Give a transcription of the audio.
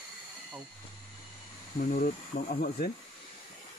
Menurut Bang Ahmad Zain?